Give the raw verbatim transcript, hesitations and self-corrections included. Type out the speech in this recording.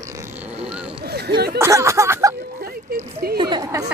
I can see it.